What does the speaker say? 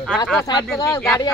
রাস্তা সাইড করে গাড়ি।